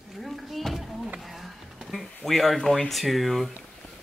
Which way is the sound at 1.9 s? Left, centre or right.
Centre.